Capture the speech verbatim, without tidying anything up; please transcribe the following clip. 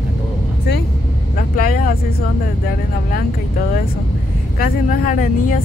Todo, ¿va? Sí, las playas así son de, de arena blanca y todo eso. Casi no es arenilla.